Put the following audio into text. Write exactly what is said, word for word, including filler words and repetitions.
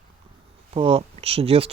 Po trzydziestu.